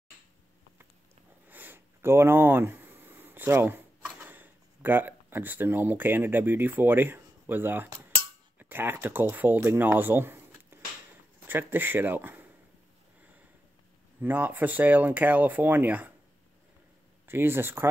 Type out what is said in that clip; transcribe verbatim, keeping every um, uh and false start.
Going on. So, got just a normal can of W D forty with a, a tactical folding nozzle. Check this shit out. Not for sale in California. Jesus Christ.